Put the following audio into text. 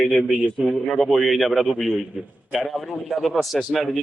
കഴിഞ്ഞാൽ എന്ത് ചെയ്യും? ടൂറിനൊക്കെ പോയി കഴിഞ്ഞാൽ അവരത് ഉപയോഗിക്കും. കാരണം അവരുള്ളിൽ അത് ഫ്രസ്ട്രേഷൻ അടിഞ്ഞ്.